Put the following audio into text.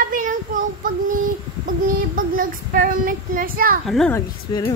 Sabi ng crow pag nag-experiment na siya. Hala, nag-experiment.